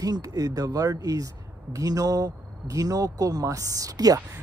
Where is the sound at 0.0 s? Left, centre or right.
Right.